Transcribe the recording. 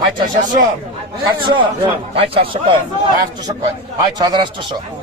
আয় 600, 700, আয় 700 কয়, আয় 800 কয়, আয় 6800।